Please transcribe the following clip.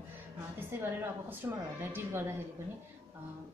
त्यस्तै गरेर अब कस्टमरहरूलाई डिल गर्दाखेरि पनि।